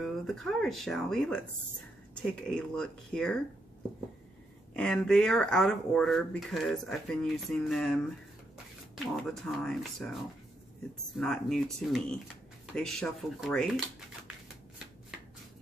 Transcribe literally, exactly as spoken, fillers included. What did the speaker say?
The cards, shall we? Let's take a look here. And they are out of order because I've been using them all the time, so it's not new to me. They shuffle great.